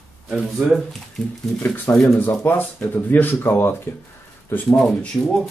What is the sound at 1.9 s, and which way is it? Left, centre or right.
Speech, left.